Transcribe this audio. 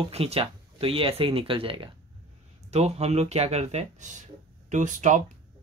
खींचा तो ये ऐसे ही निकल जाएगा। तो हम लोग क्या करते हैं, टू स्टॉप।